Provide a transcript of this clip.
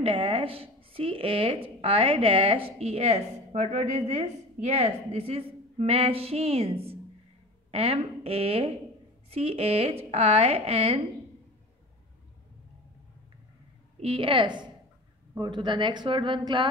Dash C H I dash E S. What word is this? Yes, this is machines. M A C H I N E S. Go to the next word, one class.